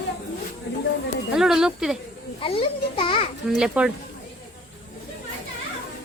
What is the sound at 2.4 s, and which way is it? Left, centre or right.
Speech, left.